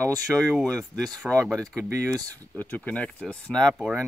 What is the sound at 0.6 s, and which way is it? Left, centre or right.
Speech, centre.